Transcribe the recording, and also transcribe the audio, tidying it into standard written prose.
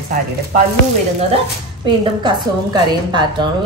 സാരിയുടെ പല്ലു വരുന്നത് വീണ്ടും കസവും കരയും പാറ്റേണിലാണ്.